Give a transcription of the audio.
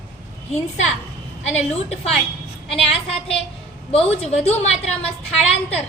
હિંસા અને લૂંટફાટ અને આ સાથે બહુ જ વધુ માત્રામાં સ્થળાંતર.